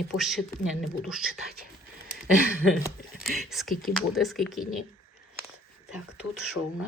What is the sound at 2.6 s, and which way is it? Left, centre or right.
Speech, centre.